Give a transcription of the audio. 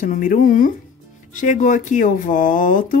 Número 1. Chegou aqui, eu volto.